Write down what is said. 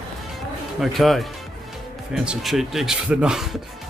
Okay, found some cheap digs for the night.